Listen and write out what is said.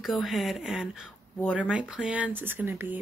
Go ahead and water my plants. It's going to be